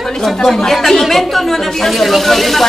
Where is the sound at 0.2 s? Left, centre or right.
Centre.